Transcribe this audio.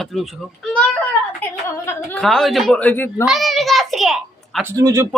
হাতের মাংস খাও। খাও, এই যে নাও। আচ্ছা, তুমি যে।